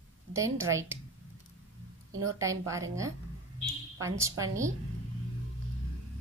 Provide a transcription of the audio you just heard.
Then right. இன்னொரு time பாருங்கள், punch பண்ணி.